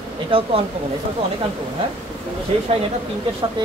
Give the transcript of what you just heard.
এটাও তো আনকমন, এটাও তো অনেক আনকমন। হ্যাঁ, সেই শাইন, এটা পিঙ্কের সাথে।